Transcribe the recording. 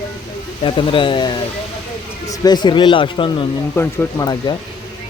ಯಾಕಂದರೆ ಸ್ಪೇಸ್ ಇರಲಿಲ್ಲ ಅಷ್ಟೊಂದು ನಿಂತ್ಕೊಂಡು ಶೂಟ್ ಮಾಡೋಕ್ಕೆ.